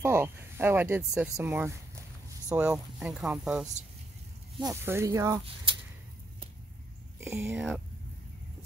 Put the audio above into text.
Full. Oh, I did sift some more soil and compost. Isn't that pretty, y'all? Yep.